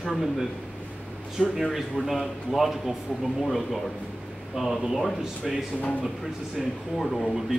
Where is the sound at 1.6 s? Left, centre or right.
Centre.